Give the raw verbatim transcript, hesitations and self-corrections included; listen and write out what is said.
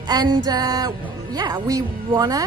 And uh, yeah, we wanna.